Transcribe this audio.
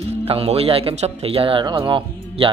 Cần một cái dây cắm sub thì dây rất là ngon, dài.